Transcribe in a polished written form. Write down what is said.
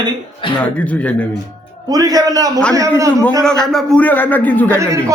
না, কিছু খাই না আমি। পুরি খাবেন না? আমি কিছু মংলা খাই না, পুরিও খাই না, কিছু খাই না আমি।